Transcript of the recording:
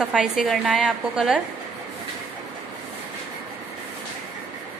सफाई से करना है आपको कलर।